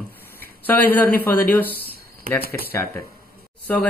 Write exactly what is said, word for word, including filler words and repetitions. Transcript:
So guys, without any further ado, let's get started. So guys,